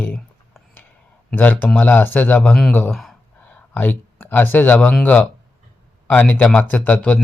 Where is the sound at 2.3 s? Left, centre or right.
Left.